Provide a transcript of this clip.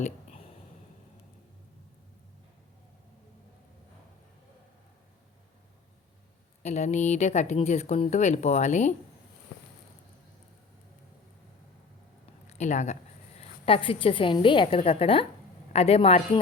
ఇలా నీట్గా కటింగ్ చేసుకుంటూ వెళ్ళిపోవాలి. ఇలాగా టక్స్ ఇచ్చేసేయండి ఎక్కడికక్కడ. అదే మార్కింగ్.